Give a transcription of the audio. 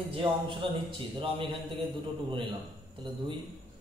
যে অংশটা নিচ্ছি, ধরো আমি এখান থেকে দুটো টুকরো নিলাম, তাহলে 2।